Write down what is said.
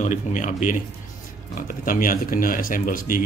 Reformic AB ni. Tapi Tamiya tu kena assemble sendiri.